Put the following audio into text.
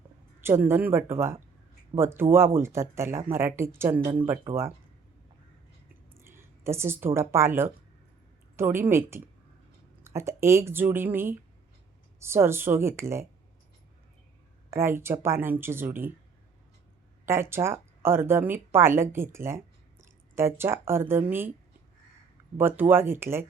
चंदन बटवा, बथुआ बोलतात त्याला मराठीत, चंदन बटवा. तसेच थोडा पालक, थोडी मेथी. आता एक जुडी मी सरसो घेतलं आहे, राईच्या पानांची जुडी. त्याच्या अर्ध मी पालक घेतला आहे, त्याच्या अर्ध मी बथुआ घेतला आहे.